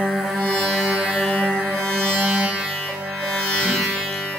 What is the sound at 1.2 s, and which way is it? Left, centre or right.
Music, left.